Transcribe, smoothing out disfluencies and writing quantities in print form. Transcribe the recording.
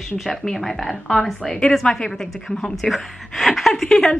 Relationship, me and my bed, honestly. It is my favorite thing to come home to at the end.